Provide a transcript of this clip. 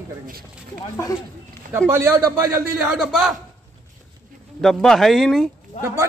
डब्बा ले आओ, डब्बा जल्दी ले आओ, डब्बा। डब्बा है ही नहीं। डब्बा।